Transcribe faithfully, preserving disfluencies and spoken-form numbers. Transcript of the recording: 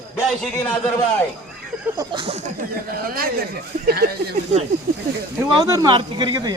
ब्याऐंशी तीन हजार बाय. वावदर मारती करी.